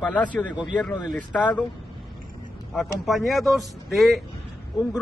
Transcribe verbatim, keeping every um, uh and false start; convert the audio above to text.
Palacio de Gobierno del Estado, acompañados de un grupo.